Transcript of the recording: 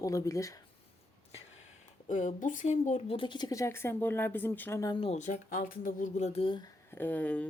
Olabilir. Bu sembol, buradaki çıkacak semboller bizim için önemli olacak. Altında vurguladığı